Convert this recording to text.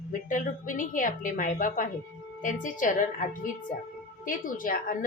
विठ्ठल रुक्मिणी हे आपले मायबाप आहेत. त्यांचे चरण आठवीत जा. ते तुझ्या अन्न.